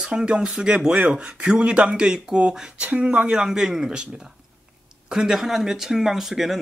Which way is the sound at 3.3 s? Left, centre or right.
Centre.